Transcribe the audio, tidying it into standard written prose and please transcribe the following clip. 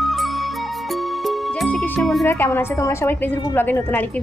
জয় শ্রীকৃষ্ণ বন্ধুরা, কেমন আছো তোমরা সবাই? ক্রেজি রূপু ব্লগের নতুন আরেকটি।